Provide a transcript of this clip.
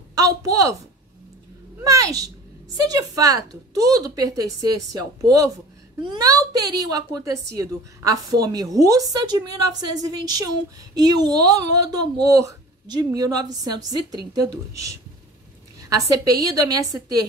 ao povo. Mas, se de fato tudo pertencesse ao povo, não teriam acontecido a fome russa de 1921 e o Holodomor de 1932. A CPI do MST